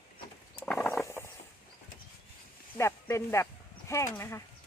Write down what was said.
แบบเป็นแบบแห้งนะคะ